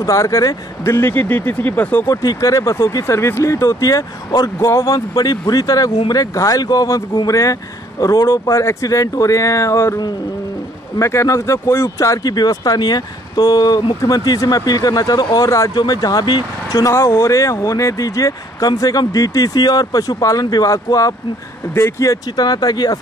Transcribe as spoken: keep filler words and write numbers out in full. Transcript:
सुधार करें, दिल्ली की D T C की बसों को ठीक करें। बसों की सर्विस लेट होती है और गौवंश बड़ी बुरी तरह घूम रहे हैं, घायल गौवंश घूम रहे हैं रोडों पर, एक्सीडेंट हो रहे हैं और मैं कहना चाहता हूँ कोई उपचार की व्यवस्था नहीं है। तो मुख्यमंत्री से मैं अपील करना चाहता हूँ और राज्यों में जहाँ भी चुनाव हो रहे हैं होने दीजिए, कम से कम D T C और पशुपालन विभाग को आप देखिए अच्छी तरह, ताकि।